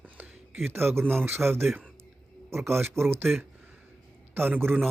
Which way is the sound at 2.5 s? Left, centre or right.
Right.